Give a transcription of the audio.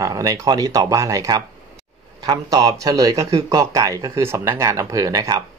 ในข้อนี้ตอบว่าอะไรครับ คำตอบเฉลยก็คือกอไก่ก็คือสำนักงานอำเภอนะครับ